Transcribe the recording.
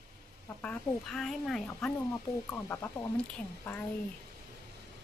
ป๊าป๊าปูผ้าให้ใหม่ เอาผ้านวมมาปูก่อนป๊าป๊าบอกว่ามันแข็งไป